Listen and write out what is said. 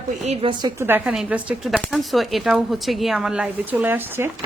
এই ড্রেসটা একটু দেখান, এই ড্রেসটা একটু দেখান। সো এটাও হচ্ছে গিয়ে আমার লাইভে চলে আসছে।